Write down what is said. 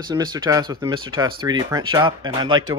This is Mr. Tass with the Mr. Tass 3D Print Shop, and I'd like to